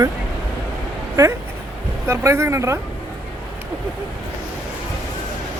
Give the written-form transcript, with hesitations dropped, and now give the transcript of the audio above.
Surprise എങ്ങനെയുണ്ടാ?